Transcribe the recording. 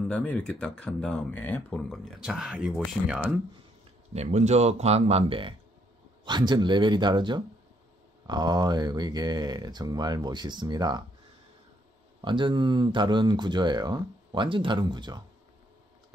다음에 이렇게 딱 한 다음에 보는 겁니다. 자, 이거 보시면 네, 먼저 광학만배 완전 레벨이 다르죠? 아이고, 이게 정말 멋있습니다. 완전 다른 구조예요. 완전 다른 구조.